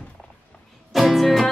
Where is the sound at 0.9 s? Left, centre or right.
Centre.